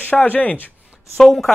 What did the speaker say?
Fechar, gente, sou um